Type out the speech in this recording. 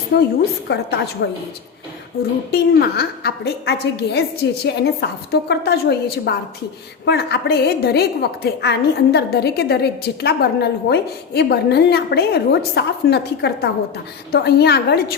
Use કરતા જ હોઈએ છીએ. રૂટીનમાં આપણે આ જે ગેસ જે છે એને સાફ તો કરતા જ હોઈએ છીએ બહારથી, પણ આપણે દરેક વખતે આની અંદર દરેકે દરેક જેટલા બર્નલ હોય એ બર્નલને આપણે રોજ સાફ નથી કરતા હોતા. તો અહીંયા આગળ.